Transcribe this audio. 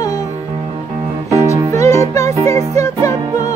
Je veux le passer sur ta peau.